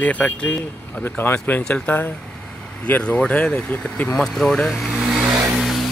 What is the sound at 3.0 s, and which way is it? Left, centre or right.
Speech, centre.